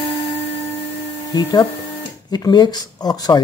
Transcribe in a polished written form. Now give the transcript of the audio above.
Heat up, it makes oxide.